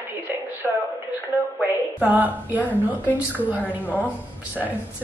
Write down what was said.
Confusing, so I'm just gonna wait. But yeah, I'm not going to school her anymore, so it's a